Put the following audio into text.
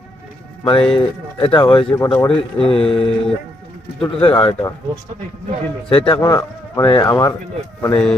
মানে এটা হয়েছে মোটামুটি 2টো থেকে 2:30। সেটা কোনো মানে আমার মানে।